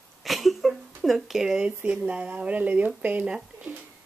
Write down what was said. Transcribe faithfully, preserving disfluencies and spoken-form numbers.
No quiere decir nada, ahora le dio pena.